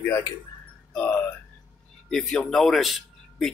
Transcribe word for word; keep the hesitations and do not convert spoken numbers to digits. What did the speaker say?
I can, uh, if you'll notice,